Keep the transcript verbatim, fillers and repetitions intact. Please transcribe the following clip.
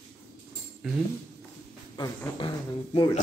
Mueve la.